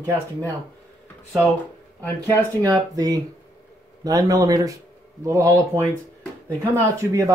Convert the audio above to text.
Casting now. So I'm casting up the 9 millimeters, little hollow points. They come out to be about